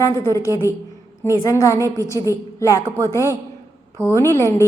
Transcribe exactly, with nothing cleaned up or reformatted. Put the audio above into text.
దొరికేది. నిజంగానే పిచ్చిది లేకపోతే. పోనీలెండి.